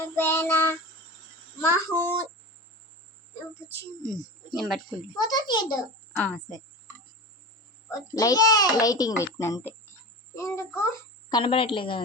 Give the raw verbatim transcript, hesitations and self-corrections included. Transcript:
పేన మహూ. ఉమ్, నేను పట్టుకుంటా. ఫోటో తీద్దు. ఆ, సరే. లైట్ లైటింగ్ పెట్టిన అంతే. ఎందుకు? కనబడట్లేదు.